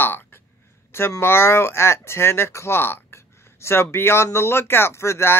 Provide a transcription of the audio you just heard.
Tomorrow at 10 o'clock. So be on the lookout for that.